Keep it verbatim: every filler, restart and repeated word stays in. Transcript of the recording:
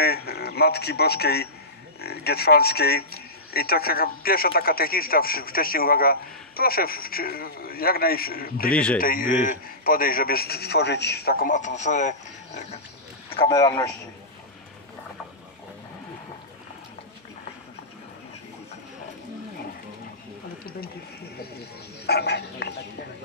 Matki Boskiej Gietrzwaldzkiej. I tak, taka pierwsza taka techniczna wcześniej uwaga, proszę w, jak najbliżej tutaj bliżej podejść, żeby stworzyć taką atmosferę kameralności.